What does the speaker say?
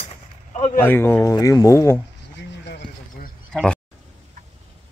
아이고, 이거 뭐고? 물입니다. 그래서 물.